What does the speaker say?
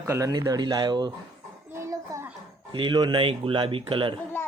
કલરની દડી લાયો? લીલો કલર. લીલો નહીં, ગુલાબી કલર.